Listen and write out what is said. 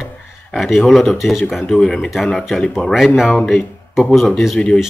A whole lot of things you can do with Remitano actually, but right now the purpose of this video is